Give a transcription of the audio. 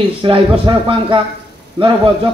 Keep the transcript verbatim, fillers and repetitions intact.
Chwrai bosarok bangkha norok bo.